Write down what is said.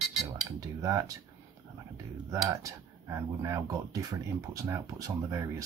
So I can do that, and I can do that, and we've now got different inputs and outputs on the various